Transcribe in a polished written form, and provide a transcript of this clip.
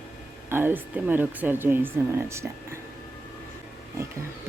అరిస్తే మరొకసారి చూపిస్తామని వచ్చిన. ఇక.